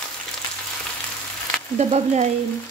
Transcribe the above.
Добавляем.